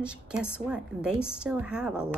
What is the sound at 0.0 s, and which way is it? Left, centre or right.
A woman's voice, centre.